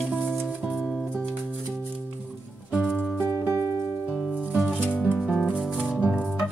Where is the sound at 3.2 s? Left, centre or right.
Right.